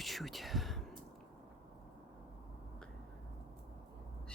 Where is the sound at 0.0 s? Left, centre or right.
Centre.